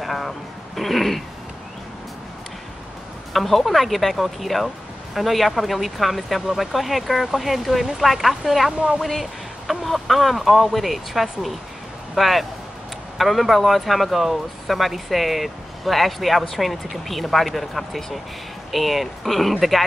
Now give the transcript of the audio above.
I'm hoping I get back on keto. I know y'all probably gonna leave comments down below like, go ahead, girl, go ahead and do it. And it's like, I feel that I'm all with it. I'm all with it, trust me. But I remember a long time ago, somebody said, well, actually I was training to compete in a bodybuilding competition, and the guy